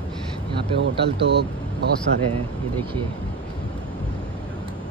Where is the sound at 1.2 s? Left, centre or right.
Right.